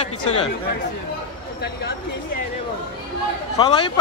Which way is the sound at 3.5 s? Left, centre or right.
Centre.